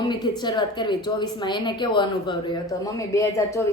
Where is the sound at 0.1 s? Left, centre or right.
Centre.